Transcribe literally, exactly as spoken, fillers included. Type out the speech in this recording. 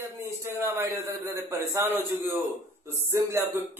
अपनी Instagram ID बताते बताते परेशान हो चुके हो तो सिंपली आपको।